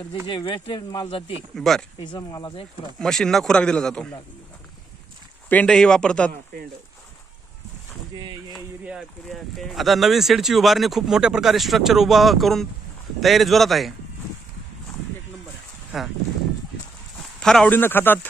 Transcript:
जे जे wastage माल जाते त्याचा मालाचा एक खुराक. मशीनना खुराक दिला जातो. पेंडही वापरतात. हा, पेंड म्हणजे हे युरिया पिरिया पेंड. आता नवीन शेडची उभारणी खूप मोठ्या प्रकारे स्ट्रक्चर उभा करून तयारी जोरात आहे. एक नंबर आहे. हां, फार आवडीनं खातात.